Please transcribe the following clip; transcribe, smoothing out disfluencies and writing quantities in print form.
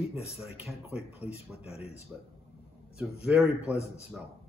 Sweetness that I can't quite place what that is, but it's a very pleasant smell.